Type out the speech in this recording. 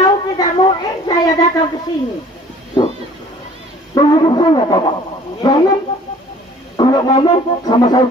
Mau tidak mau saya datang ke sini. Tuh. Menghadap saya, Bapak. Jangan kalau ngomong sama saya.